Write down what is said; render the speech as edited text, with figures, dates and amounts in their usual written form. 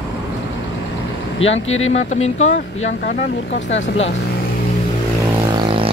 Yang kiri Mateminco, yang kanan Workhorse T11.